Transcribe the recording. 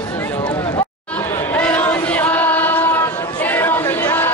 Et on ira, et on ira.